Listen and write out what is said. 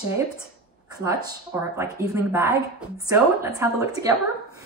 Shaped clutch or like evening bag. So let's have a look together.